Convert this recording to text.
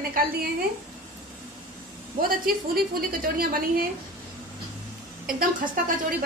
निकाल लिए हैं। बहुत अच्छी फूली फूली कचौड़ियाँ बनी हैं, एकदम खस्ता कचौड़ी।